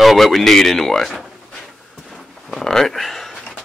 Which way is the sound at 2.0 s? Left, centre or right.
Centre.